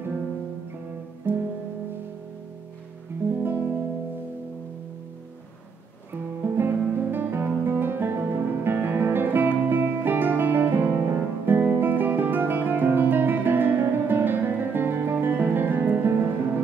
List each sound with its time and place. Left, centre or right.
1.3 s music: right
3.4 s music: right
6.4 s guitar: right
11.1 s music: right